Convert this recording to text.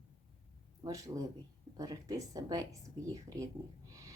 Важливий берегти себе і своїх рідних.